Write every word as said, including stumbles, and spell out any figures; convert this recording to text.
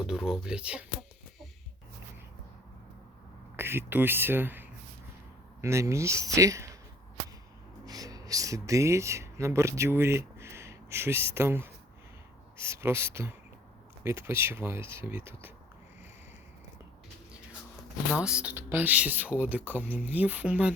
Роблять. Квітуся на місці. Сидить на бордюрі. Щось там просто відпочиває собі тут. У нас тут перші сходи кавунів у мене.